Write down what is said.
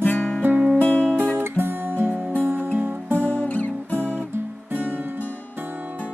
(no speech)